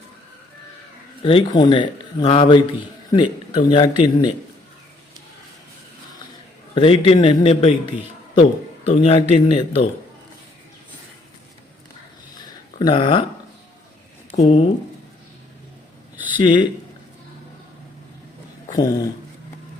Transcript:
ဘရိတ်ခွန်နဲ့5ပိတ်ဒီ2 3 1 2ဘရိတ်1နဲ့2ပိတ်ဒီ3 3 1 2 3ခုနက9 8ခွန်။